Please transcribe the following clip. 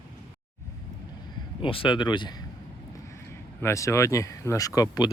Усе, друзі. На сьогодні наш коп буде.